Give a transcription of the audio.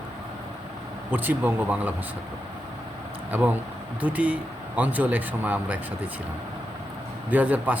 পশ্চিমবঙ্গ বাংলা ভাষার লোক এবং দুটি অঞ্চল এক সময় আমরা একসাথে ছিলাম। 2005।